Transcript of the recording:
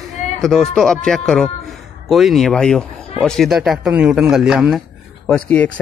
तो दोस्तों अब चेक करो, कोई नहीं है भाइयों, और सीधा ट्रैक्टर न्यूटन कर लिया हमने और इसकी एक।